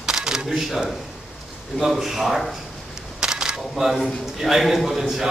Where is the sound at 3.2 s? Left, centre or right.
Centre.